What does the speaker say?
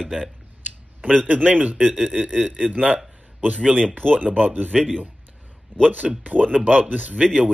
That. But his name is not what's really important about this video. What's important about this video